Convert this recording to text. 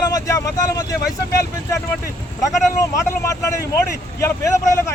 మధ్య మతాల మధ్య వైషమ్యాలు పెంచేటువంటి ప్రకటనలు మాటలు మాట్లాడే ఈ మోడీ ఇలా పేద ప్రజలకు.